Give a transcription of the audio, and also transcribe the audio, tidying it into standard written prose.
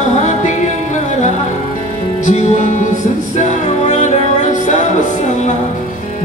Hati yang lara, jiwaku sengsara dan rasa bersalah.